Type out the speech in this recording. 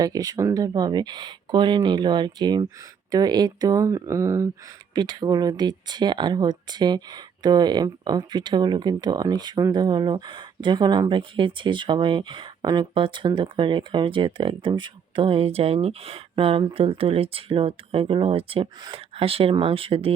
সুন্দরভাবে করে নিল আর কি। তো এই তো পিঠাগুলো দিচ্ছে আর হচ্ছে। তো পিঠাগুলো কিন্তু অনেক সুন্দর হলো। যখন আমরা খেয়েছি সবাই অনেক পছন্দ করে, কারণ যেহেতু একদম শক্ত হয়ে যায়নি, নরম তুলতুলে ছিল। তো এগুলো হচ্ছে হাঁসের মাংস দিয়ে।